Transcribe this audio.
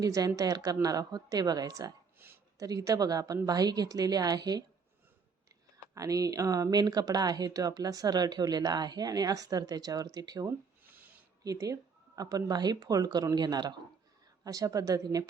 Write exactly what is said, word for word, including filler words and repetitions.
Design तयार करणार आहोत ते बघायचं आहे. तर इथं बघा, आपण बाही घेतलेली आहे आणि मेन कपडा आहे तो आपला सरळ ठेवलेला आहे आणि अस्तर त्याच्यावरती ठेवून इथे आपण बाही फोल्ड करून घेणार आहोत. अशा पद्धतीने.